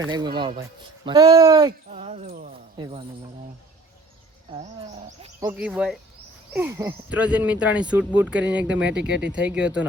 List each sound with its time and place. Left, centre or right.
0.0 s speech: centre
1.9 s a sound: right
2.7 s speech: centre
5.2 s speech: centre
5.5 s speech: centre